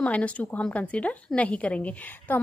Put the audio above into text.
-2 को हम कंसीडर नहीं करेंगे। तो।